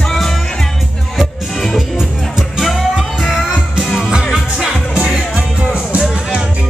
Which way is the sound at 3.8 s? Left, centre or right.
Centre.